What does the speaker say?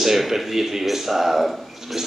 Per dirvi questa.